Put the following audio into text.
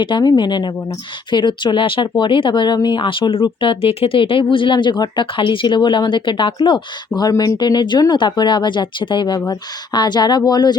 এটা আমি মেনে নেব না। ফেরত চলে আসার পরেই তারপরে আমি আসল রূপটা দেখে তো এটাই বুঝলাম যে ঘরটা খালি ছিল বলে আমাদেরকে ডাকলো ঘর মেনটেনের জন্য, তারপরে আবার যাচ্ছে তাই ব্যবহার। আর যারা বলো যে।